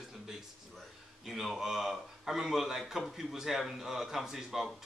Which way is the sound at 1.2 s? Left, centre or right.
Centre.